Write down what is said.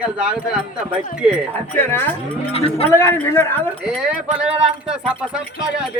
తాగుతాడు అంత బట్టి. అంతేనా? పొలగాని మింగ రాదు. ఏ పొలగాడు అంత సప్ప సప్పగా.